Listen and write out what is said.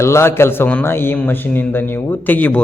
ಎಲ್ಲ ಕೆಲಸವನ್ನ ಈ ಮಷೀನಿಂದ ನೀವು ತೆಗಿಬೋದು.